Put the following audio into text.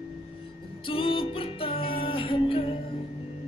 Untuk pertahankan.